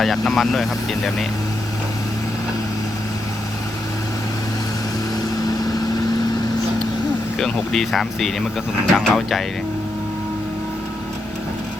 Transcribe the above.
ประหยัดน้ำมันด้วยครับเย็นแบบนี้ เครื่อง 6D34 เนี่ยมันก็คือมันดังเล้าใจเลย